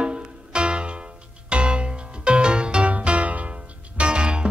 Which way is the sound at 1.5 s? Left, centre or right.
Right.